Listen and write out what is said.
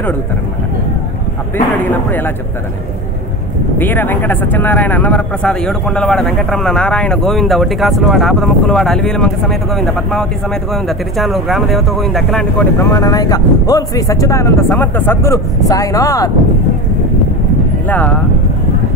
అడుగుతారనమాట. ఆ పేరు అడిగినప్పుడు ఎలా చెప్తారని, వీర వెంకట సత్యనారాయణ అన్నవర ప్రసాద ఏడుకొండలవాడ వెంకటరమణ నారాయణ గోవింద వడ్డికాసులవాడ ఆపద మొక్కులవాడ అలివేలు మంగ సమేత గోవింద పద్మావతి సమేత గోవింద తిరుచానూరు గ్రామదేవత గోవింద అఖిలాంటి కోటి బ్రహ్మాండ నాయక ఓం శ్రీ సచ్చిదానంద సమర్థ సద్గురు సాయినాథ్. ఇలా.